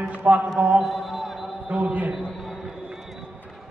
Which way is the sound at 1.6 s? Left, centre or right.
Right.